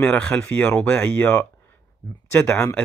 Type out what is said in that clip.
كاميرا خلفية رباعية تدعم.